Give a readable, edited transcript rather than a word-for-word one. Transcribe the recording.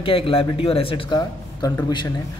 क्या एक लाइबिलिटी और एसेट्स का कंट्रीब्यूशन है।